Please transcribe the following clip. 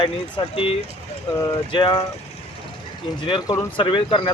लाईनीसाठी ज्या इंजिनियरकडून सर्वे करण्यात.